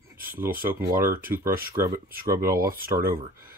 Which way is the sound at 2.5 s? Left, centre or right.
Right.